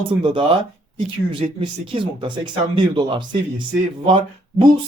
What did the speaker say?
Altında da 278.81 dolar seviyesi var. Bu